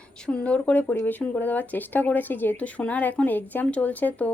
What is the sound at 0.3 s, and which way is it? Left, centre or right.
Speech, left.